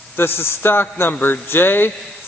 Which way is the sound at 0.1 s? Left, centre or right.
Left.